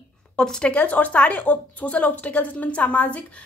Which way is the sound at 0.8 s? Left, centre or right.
Left.